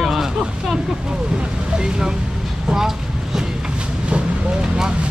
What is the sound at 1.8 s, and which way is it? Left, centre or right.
Speech, centre.